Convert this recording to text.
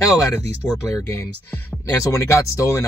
Hell out of these 4-player games. And so when it got stolen,